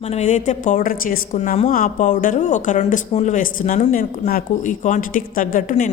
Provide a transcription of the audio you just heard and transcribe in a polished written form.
మనం ఏదైతే పౌడర్ చేసుకున్నామో ఆ పౌడరు ఒక 2 స్పూన్లు వేస్తున్నాను. నేను నాకు ఈ క్వాంటిటీకి తగ్గట్టు నేను.